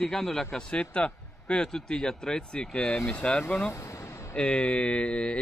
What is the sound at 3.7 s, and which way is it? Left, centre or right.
Vehicle, left.